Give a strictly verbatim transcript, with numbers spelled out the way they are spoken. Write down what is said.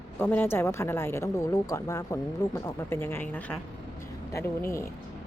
ก็ไม่แน่ใจว่าพันธุ์อะไร เดี๋ยวต้องดูลูกก่อนว่าผลลูกมันออกมาเป็นยังไงนะคะ แต่ดูนี่